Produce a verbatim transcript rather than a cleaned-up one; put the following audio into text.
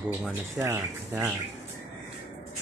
Bunga na siya. Yan.